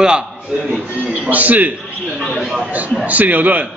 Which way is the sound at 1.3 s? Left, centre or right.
Right.